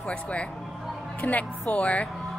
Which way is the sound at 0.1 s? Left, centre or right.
Left.